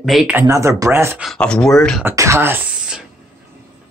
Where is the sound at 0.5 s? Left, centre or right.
Right.